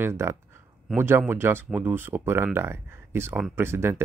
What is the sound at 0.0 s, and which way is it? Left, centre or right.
Speech, right.